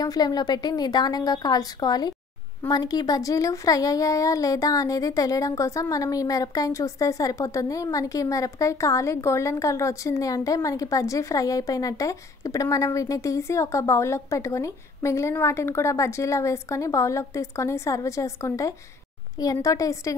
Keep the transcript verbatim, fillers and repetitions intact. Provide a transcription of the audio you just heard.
ఫ్లేమ్లో పెట్టి నిదానంగా కాల్చుకోవాలి. మనకి బజ్జీలు ఫ్రై అయ్యాయా లేదా అనేది తెలియడం కోసం మనం ఈ మిరపకాయని చూస్తే సరిపోతుంది. మనకి మిరపకాయ కాలి గోల్డెన్ కలర్ వచ్చింది అంటే మనకి బజ్జీ ఫ్రై అయిపోయినట్టే. ఇప్పుడు మనం వీటిని తీసి ఒక బౌల్లోకి పెట్టుకొని మిగిలిన వాటిని కూడా బజ్జీలా వేసుకొని బౌల్లోకి తీసుకొని సర్వ్ చేసుకుంటే ఎంతో టేస్టీగా.